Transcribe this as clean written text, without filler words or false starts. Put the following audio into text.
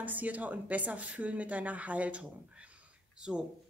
Balancierter und besser fühlen mit deiner Haltung. So.